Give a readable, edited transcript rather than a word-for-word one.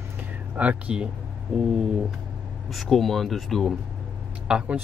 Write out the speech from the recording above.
Aqui os comandos do ar-condicionado.